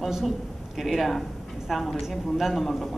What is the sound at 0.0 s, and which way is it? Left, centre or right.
A man's voice, centre.